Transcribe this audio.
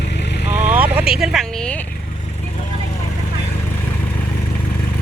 อ๋อ ปกติขึ้นฝั่งนี้